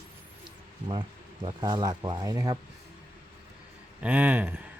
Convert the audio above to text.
มาราคาหลากหลายนะครับ